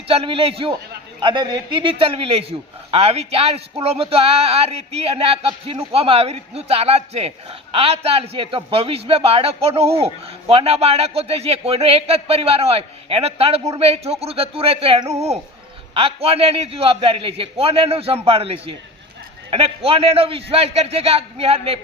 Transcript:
ચલવી લઈશું અને રેતી બી ચલવી લઈશું. આવી ચાર સ્કૂલોમાં તો આ રેતી અને આ કપચીનું કામ આવી રીતનું ચાલે જ છે. આ ચાલશે તો ભવિષ્યમાં બાળકોનું હું, કોના બાળકો જશે? કોઈનો એક જ પરિવાર હોય, એનો ત્રણ ગુણમાં એ છોકરું જતું રહે તો એનું હું? આ કોણ એની જવાબદારી લેશે? કોણ એનું સંભાળ લેશે? અને કોણ એનો વિશ્વાસ કરશે કે આ નિહાળ નહીં?